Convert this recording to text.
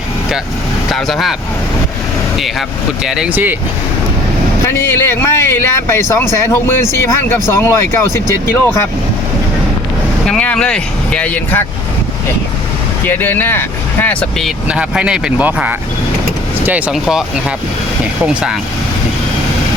ก็ตามสภาพ นี่ครับกุญแจเด้งซี่ คันนี้เลขไมล์แล่นไป 264,000กับ297กิโลครับ งามๆเลยแอร์เย็นคัก นี่เกียร์เดินหน้า 5 speed นะครับภายในเป็นเบาะผ้า ใจสองเคาะนะครับนี่โครงสร้างนี่